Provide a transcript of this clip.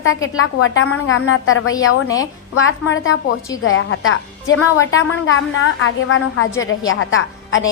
કેટલાક વટામણ ગામના તરવૈયાઓને વાત મળતા પહોંચી ગયા હતા, જેમાં વટામણ ગામના આગેવાનો હાજર રહ્યા હતા અને.